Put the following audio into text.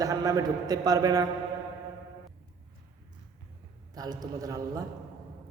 জাহান্নামে ঢুকতে পারবে না। তাহলে তোমাদের আল্লাহ।